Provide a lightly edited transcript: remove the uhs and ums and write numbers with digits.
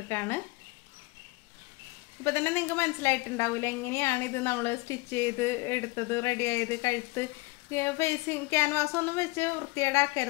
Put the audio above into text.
ആണ്. ഇപ്പോൾ തന്നെ നിങ്ങൾക്ക് മനസ്സിലായിട്ടുണ്ടാവില്ല എങ്ങനെയാണ് ഇത് നമ്മൾ സ്റ്റിച്ച് ചെയ്ത് എടുത്തത്, റെഡി ആയത്. കഴുത്ത് ഫേസിങ് ക്യാൻവാസ് ഒന്നും വെച്ച് വൃത്തികേടാക്കരുത്.